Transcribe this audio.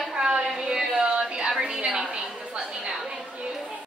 Proud of you. If you ever need anything, just let me know. Thank you.